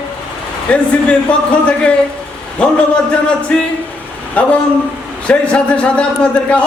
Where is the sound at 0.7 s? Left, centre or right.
Centre.